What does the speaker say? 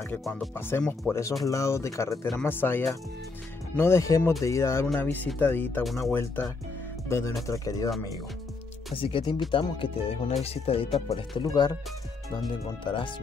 Que cuando pasemos por esos lados de carretera Masaya, no dejemos de ir a dar una visitadita, una vuelta donde nuestro querido amigo. Así que te invitamos que te des una visitadita por este lugar donde encontrarás.